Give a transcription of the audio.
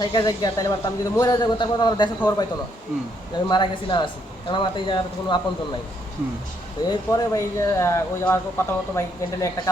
থেকে যাই তাহলে আমি যদি মরে যাবো, তারপর আমার দেশে খবর পাইতো না যে আমি মারা গেছি না আছি, কারণ আমার তো এই জায়গাতে কোনো আপনজন নাই। তো এরপরে ভাই যে ওই আমার কথা মতো ভাই ক্যান্টিনে একটা।